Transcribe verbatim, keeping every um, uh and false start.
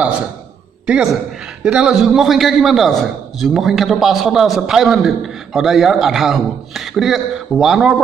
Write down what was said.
আছে, ঠিক আছে। তেতিয়াহ'লে যুগ্ম সংখ্যা কিমানটা আছে? যুগ্ম সংখ্যাটো পাঁচশটা আছে, ফাইভ হাণ্ড্ৰেড। সদায় ইয়াৰ আধা হ'ব। গতিকে ওৱানৰ।